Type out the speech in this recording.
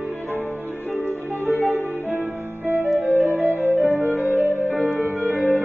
(no speech)